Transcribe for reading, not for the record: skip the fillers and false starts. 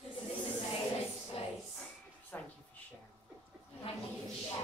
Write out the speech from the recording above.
This is a safe space. Thank you for sharing. Thank you for sharing.